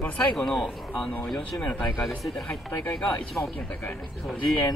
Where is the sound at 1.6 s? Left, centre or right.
Left.